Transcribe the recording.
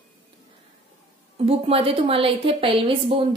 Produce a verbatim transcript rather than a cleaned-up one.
बुकमध्ये तुम्हाला इथे पेल्विस बोन.